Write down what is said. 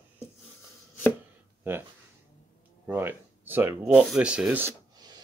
There. Right, so what this is,